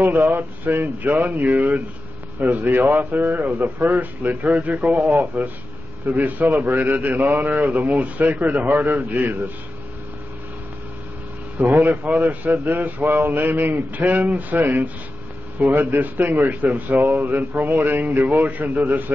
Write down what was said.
Out St. John Eudes as the author of the first liturgical office to be celebrated in honor of the Most Sacred Heart of Jesus. The Holy Father said this while naming 10 saints who had distinguished themselves in promoting devotion to the